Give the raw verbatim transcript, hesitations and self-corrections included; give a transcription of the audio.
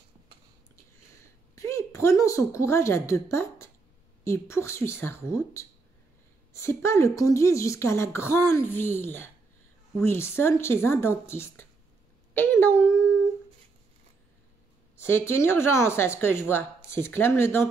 Puis, prenant son courage à deux pattes, il poursuit sa route. Ses pas le conduisent jusqu'à la grande ville, où il sonne chez un dentiste. Ding dong! C'est une urgence à ce que je vois, s'exclame le dentiste.